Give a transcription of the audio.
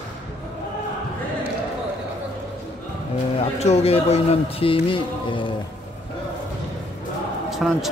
앞쪽에 보이는 팀이 천안.